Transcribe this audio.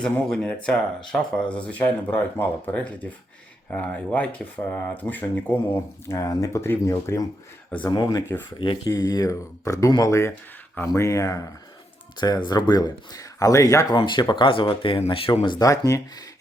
Замовлення, як ця шафа, зазвичай набирають мало переглядів і лайків, тому що нікому не потрібні, окрім замовників, які її придумали, а ми це зробили. Але як вам ще показувати, на що ми здатні?